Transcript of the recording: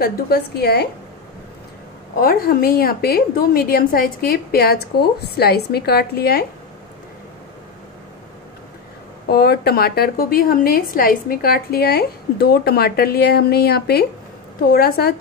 कद्दूकस किया है। और हमें यहाँ पे 2 मीडियम साइज के प्याज को स्लाइस में काट लिया है और टमाटर को भी हमने स्लाइस में काट लिया है। 2 टमाटर लिया है हमने यहाँ पे। थोड़ा सा